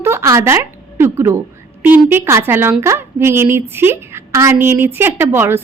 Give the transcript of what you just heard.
আদার টুকরো, 3টে কাঁচা লঙ্কা ভেঙে নিচ্ছি, আর নিয়ে নিচ্ছি একটা বড়।